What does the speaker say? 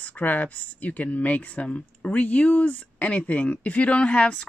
Scraps, you can make some. Reuse anything. If you don't have